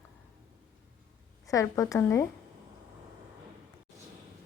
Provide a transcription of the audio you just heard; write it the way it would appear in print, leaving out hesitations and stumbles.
సరిపోతుంది.